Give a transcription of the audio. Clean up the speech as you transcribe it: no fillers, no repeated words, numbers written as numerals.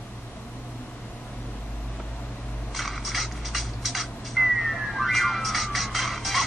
(no speech)